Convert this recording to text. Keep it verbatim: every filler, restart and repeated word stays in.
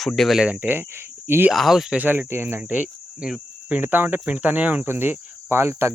Food ఇవ్వలేదంటే. ఈ ఆవు speciality ఏంటంటే మీరు పిండుతూ ఉంటే పిండుతూనే ఉంటుంది పాలు. తగ్గ.